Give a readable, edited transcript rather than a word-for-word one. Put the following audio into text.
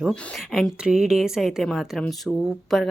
And 3 days అయితే మాత్రం సూపర్గా.